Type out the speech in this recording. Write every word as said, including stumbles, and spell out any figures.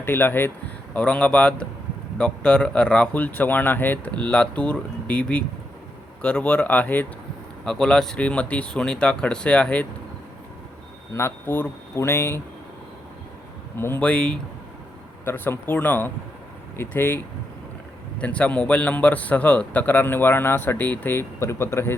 पाटील आहेत. औरंगाबाद डॉक्टर राहुल चव्हाण आहेत. Latur D V Karwar आहेत. अकोला श्रीमती सुनीता खडसे आहेत. नागपूर, पुणे, मुंबई, तर संपूर्ण इथे त्यांचा मोबाईल नंबरसह तक्रार निवारणासाठी इथे परिपत्र हे.